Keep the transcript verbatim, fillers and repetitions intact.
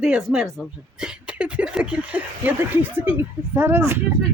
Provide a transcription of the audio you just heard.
Я змерзла вже. Я такий цей. Зараз.